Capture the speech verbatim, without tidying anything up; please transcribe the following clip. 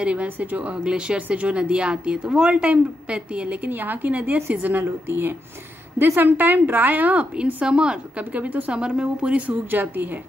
River से जो glacier से जो नदियाँ आती है तो वो ऑल टाइम बहती है, लेकिन यहाँ की नदियाँ सीजनल होती है। They sometime dry up in summer. कभी कभी तो समर में वो पूरी सूख जाती है।